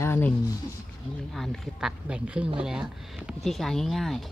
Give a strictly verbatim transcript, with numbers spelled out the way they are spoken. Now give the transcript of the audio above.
หนึ่งหนึ่งอันคือตัดแบ่งครึ่งไปแล้ว วิธีการง่ายๆ